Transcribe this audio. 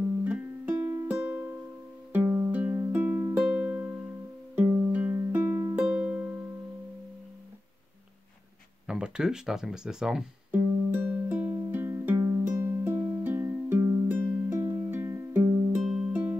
Number two, starting with the thumb.